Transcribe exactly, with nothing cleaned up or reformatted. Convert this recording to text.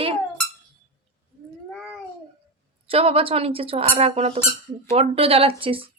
চ বাবা, চ নিচে চ, আর রাখবো না তোকে, বড্ড জ্বালাচ্ছিস।